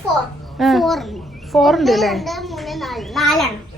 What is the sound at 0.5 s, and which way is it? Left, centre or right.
A child's voice, centre.